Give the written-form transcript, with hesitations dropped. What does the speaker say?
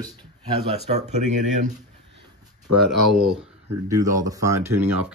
Just as I start putting it in, but I will do all the fine tuning off.